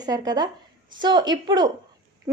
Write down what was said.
కదా. సో ఇప్పుడు.